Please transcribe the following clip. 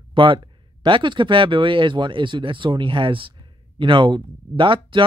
But backwards compatibility is one issue that Sony has, not done.